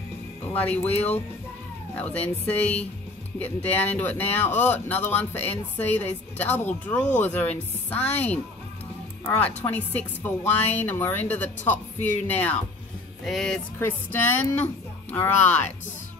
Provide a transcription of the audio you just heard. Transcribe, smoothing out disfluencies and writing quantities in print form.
Bloody wheel. That was NC. I'm getting down into it now. Oh, another one for NC. These double draws are insane. All right, 26 for Wayne, and we're into the top few now. There's Kristen. All right.